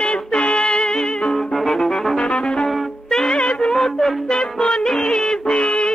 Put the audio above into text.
Πες μου τι ξεφωνίζεις.